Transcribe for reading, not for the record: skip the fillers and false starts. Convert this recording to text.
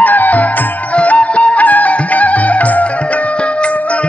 (no speech)